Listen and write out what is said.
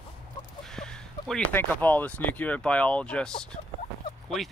What do you think of all this, nuclear biologist? What do you